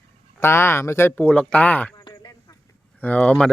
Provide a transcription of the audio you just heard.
ตาไม่ใช่ปู่หรอกตา มาเดินเล่นค่ะ อ๋อมา